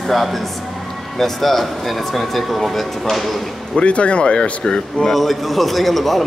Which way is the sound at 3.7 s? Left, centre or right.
Left.